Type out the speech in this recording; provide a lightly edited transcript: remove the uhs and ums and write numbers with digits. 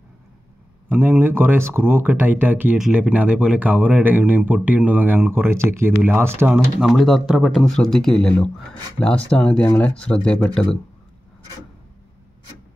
അന്ന് ഞങ്ങൾ കുറേ സ്ക്രൂ ഒക്കെ ടൈറ്റ് ആക്കിയിട്ടില്ലേ, പിന്നെ അതേപോലെ കവർ എവിടെയും പൊട്ടിയിട്ടുണ്ടോന്നൊക്കെ ഞങ്ങൾ കുറേ ചെക്ക് ചെയ്തു. ലാസ്റ്റാണ്, നമ്മളിത് അത്ര പെട്ടെന്ന് ശ്രദ്ധിക്കുകയില്ലല്ലോ, ലാസ്റ്റാണ് ഇത് ഞങ്ങളെ ശ്രദ്ധയിൽപ്പെട്ടത്.